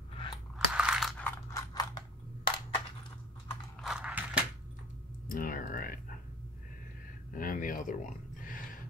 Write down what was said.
All right. And the other one.